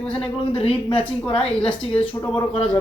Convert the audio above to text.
এগুলো কিন্তু rib matching করা, ইলাস্টিক ছোট বড় করা যাবে।